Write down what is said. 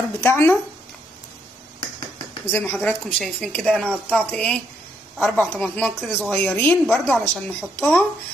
بتاعنا. وزي ما حضراتكم شايفين كده أنا قطعت إيه 4 طماطمات كده صغيرين برضو علشان نحطها.